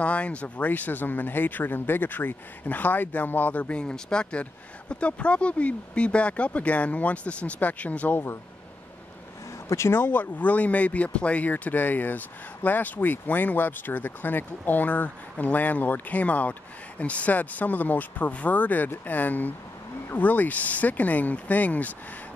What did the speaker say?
Signs of racism and hatred and bigotry and hide them while they're being inspected, but they'll probably be back up again once this inspection's over. But you know what really may be at play here today is, last week Wayne Webster, the clinic owner and landlord, came out and said some of the most perverted and really sickening things.